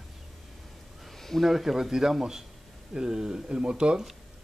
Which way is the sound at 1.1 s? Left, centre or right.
Centre.